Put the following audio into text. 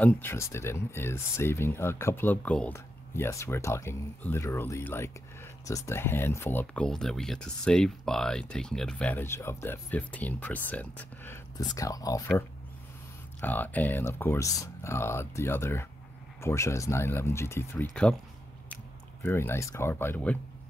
Interested in is saving a couple of gold. Yes, we're talking literally like just a handful of gold that we get to save by taking advantage of that 15% discount offer. And of course, the other Porsche is 911 GT3 Cup. Very nice car, by the way.